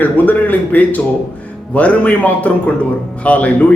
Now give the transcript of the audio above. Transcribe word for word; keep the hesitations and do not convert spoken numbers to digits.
உதடுகளின் பேச்சோ வறுமை மாத்திரம் கொண்டு வரும். ஹல்லேலூயா.